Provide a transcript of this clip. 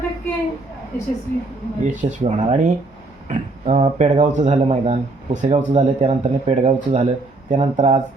टक्के यशस्वी. यशस्वी होणार. आणि पेडगावचं झालं मैदान, पुसेगावचं झालं, त्यानंतर पेडगावचं झालं, त्यानंतर आज.